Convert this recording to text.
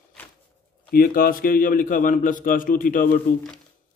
ये cos square जब लिखा 1 plus cos 2 theta over 2।